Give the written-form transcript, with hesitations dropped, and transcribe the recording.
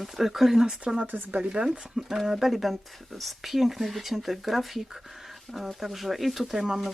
Kolejna strona to jest Bellyband. Bellyband z pięknych wyciętych grafik. Także i tutaj mamy